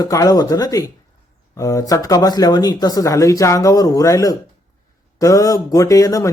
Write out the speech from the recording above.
काळं होतं ना ते, चटका बसल्यावानी तसं झालं हिच्या अंगावर होऊ राहिलं. तर गोटे येणं.